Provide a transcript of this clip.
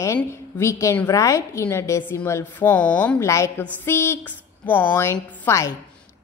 We can write in a decimal form like 6.5.